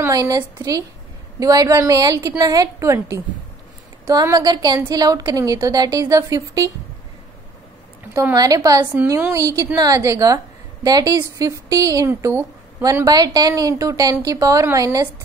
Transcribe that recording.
-3 divide by में L कितना है 20। तो हम अगर कैंसिल आउट करेंगे तो that is the 50। तो हमारे पास न्यू ई कितना आ जाएगा, that is 50 into 1/10 into 10 की पावर -3।